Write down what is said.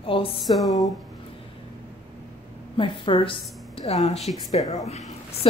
Also, my first Chic Sparrow. So.